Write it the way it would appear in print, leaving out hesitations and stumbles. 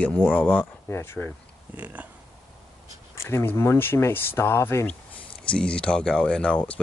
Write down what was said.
Getting water out of that. Yeah, true. Yeah. Look at him, he's munching, mate, he's starving. He's an easy target out here now, especially.